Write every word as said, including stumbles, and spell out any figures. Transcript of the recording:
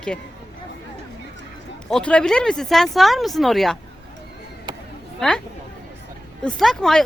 Ki. Oturabilir misin? Sen sığar mısın oraya? He? Islak mı? Ay.